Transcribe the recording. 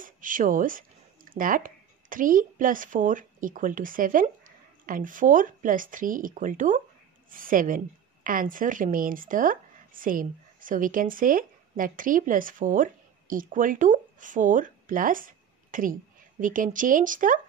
Shows that 3 plus 4 equal to 7 and 4 plus 3 equal to 7. Answer remains the same. So we can say that 3 plus 4 equal to 4 plus 3. We can change the